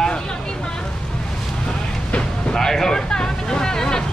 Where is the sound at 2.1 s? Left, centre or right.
Centre.